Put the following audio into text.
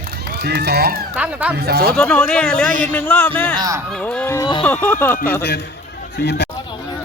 42 006นี่เหลืออีกหนึ่งรอบเนี่ยโอ้โห 47 48